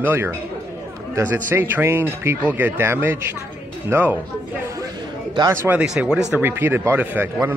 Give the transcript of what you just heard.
Familiar. Does it say trained people get damaged? No. That's why they say, what is the repeated bout effect? Want to